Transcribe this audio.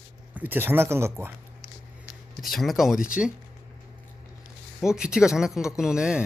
밑에 장난감 갖고 와. 밑에 장난감 어딨지? 어, 규티가 장난감 갖고 노네.